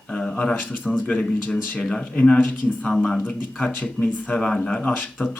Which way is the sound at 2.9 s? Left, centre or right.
Centre.